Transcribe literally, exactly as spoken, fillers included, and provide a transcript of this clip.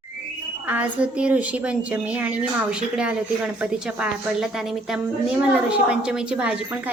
आज होती ऋषीपंचमी आणि मी मावशीकडे आले होते गणपतीच्या पाया पडला. त्यानिमित्ताने मला ऋषीपंचमीची भाजी पण खायची.